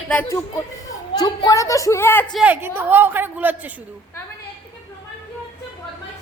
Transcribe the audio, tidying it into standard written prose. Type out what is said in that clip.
না, চুপ করে তো শুয়ে আছে, কিন্তু ও ওখানে গুলোচ্ছে শুধু। তার মানে এর থেকে প্রমাণ কি হচ্ছে? বদমাইশ।